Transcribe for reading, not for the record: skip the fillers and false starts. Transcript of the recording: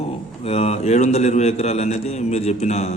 720 ఎకరాలు అనేది మీరు చెప్పిన.